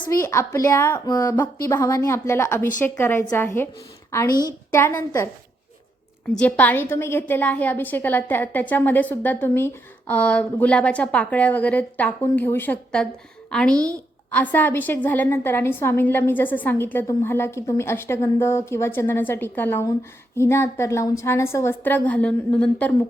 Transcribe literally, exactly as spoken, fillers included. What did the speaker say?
आपल्या भक्तिभावाने आपल्याला अभिषेक करायचा आहे. आणि त्यानंतर जे पाणी तुम्ही घेतलेलं आहे अभिषेकाला त्या त्याच्यामध्ये सुद्धा तुम्ही गुलाबाच्या पाकळ्या वगैरे टाकून घेऊ शकतात. आणि असा अभिषेक झाल्यानंतर आणि स्वामींना मी जसं सांगितलं तुम्हाला की तुम्ही अष्टगंध किंवा चंदनाचा टीका लावून, हिना अत्तर लावून, छान असं वस्त्र घालून नंतर मुख.